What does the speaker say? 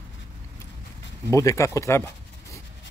Bude kako treba.